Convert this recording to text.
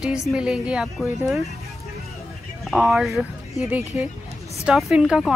मिलेंगी आपको इधर। और ये देखिए स्टफ इनका।